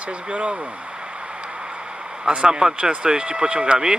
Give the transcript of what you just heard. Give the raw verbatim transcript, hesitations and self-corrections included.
Zbiorową. A sam pan często jeździ pociągami?